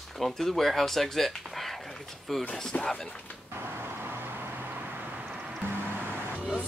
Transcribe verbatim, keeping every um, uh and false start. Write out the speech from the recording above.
Going through the warehouse exit. Gotta get some food. Starving.